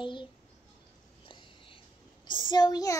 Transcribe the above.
So yeah.